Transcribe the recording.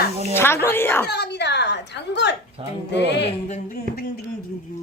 장군이요. 들어갑니다. 장군. 장군. 네. 등등등등등등.